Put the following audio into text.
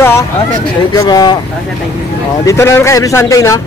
Thank you po. Sir, thank you. Oh, dito na lang kayo every Sunday, no?